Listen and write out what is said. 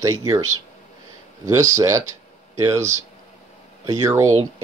8 years. This set is a year old.